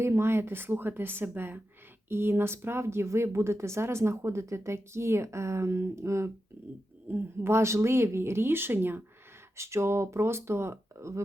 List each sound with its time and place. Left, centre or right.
0.0 s a woman's voice: right
7.1 s speech: right
9.6 s speech: right